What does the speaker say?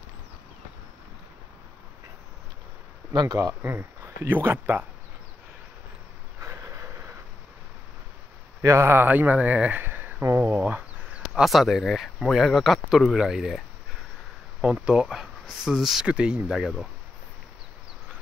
なんか、うん、よかった。いやー、今ね、もう、朝でね、もやがかっとるぐらいで、ほんと、涼しくていいんだけど。